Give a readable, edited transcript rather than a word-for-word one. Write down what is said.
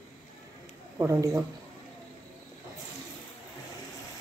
போட வேண்டியதான்.